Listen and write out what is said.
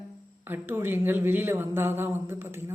அட்டூழியங்கள் வெளியில் வந்தால் தான் வந்து பார்த்திங்கன்னா.